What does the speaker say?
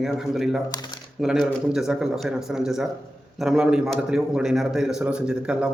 அல்ஹம்துலில்லாஹ். உங்கள் அனைவருக்கும் ஜஸாக்கல்லாஹ் ஹைரன் அஹ்சனல் ஜஸா. இந்த ரமலானுடைய மாதத்திலையும் உங்களுடைய நேரத்தை இதில் செலவு செஞ்சதுக்கு அல்லாஹ்.